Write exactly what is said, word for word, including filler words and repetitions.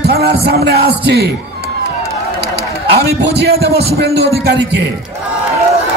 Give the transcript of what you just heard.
থানার সামনে আসছি, আমি বুঝিয়ে দেব শুভেন্দু অধিকারীকে।